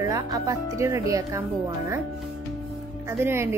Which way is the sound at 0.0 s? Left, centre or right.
Centre.